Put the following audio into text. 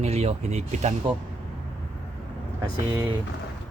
Tornilyo, hinigpitan ko. Kasi